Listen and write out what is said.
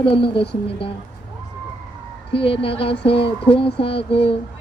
얻는 것입니다. 교회 나가서 봉사하고.